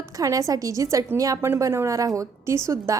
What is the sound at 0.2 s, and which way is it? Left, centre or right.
A woman's voice, right.